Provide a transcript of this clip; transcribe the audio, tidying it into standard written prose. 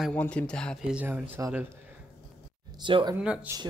I want him to have his own sort of... So I'm not sure.